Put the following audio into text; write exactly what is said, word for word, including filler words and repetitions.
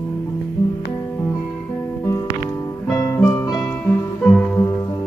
(no speech)